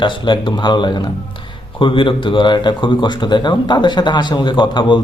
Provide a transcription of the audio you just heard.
আসলে একদম ভালো লাগে না, খুবই বিরক্তকর আর এটা খুবই কষ্টদায়ক। কারণ তাদের সাথে হাসি মুখে কথা বলতে।